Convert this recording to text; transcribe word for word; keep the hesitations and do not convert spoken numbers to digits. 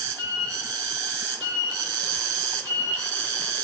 (no speech)